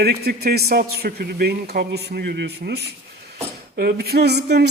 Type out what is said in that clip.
Elektrik tesisatı söküldü. Beynin kablosunu görüyorsunuz. Bütün hazırlıklarımızı